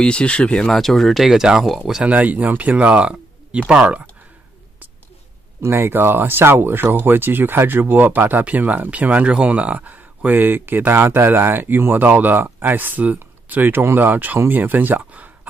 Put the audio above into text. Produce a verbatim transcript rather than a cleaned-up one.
一期视频呢，就是这个家伙，我现在已经拼了一半了。那个下午的时候会继续开直播，把它拼完。拼完之后呢，会给大家带来御魔道的艾斯最终的成品分享。